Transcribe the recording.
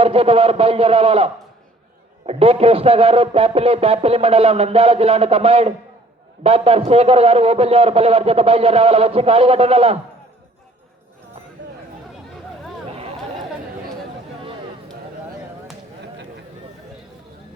చేత వారు బయలుదేరి రావాలా. డి కృష్ణ గారు ప్యాపిలి మండలం నంద్యాల జిల్లా కమాండ్ డాక్టర్ శేఖర్ గారు ఓబుల్దేవరపల్లి వారి చేత బయలుదేరి రావాలా. వచ్చి ఖాళీగా ఉండాలా.